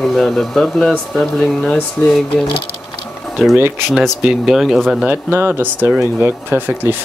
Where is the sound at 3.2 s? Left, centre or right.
Centre.